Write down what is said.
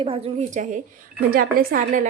भाजून घ्यायचे आहे, म्हणजे आपल्या सारणाला.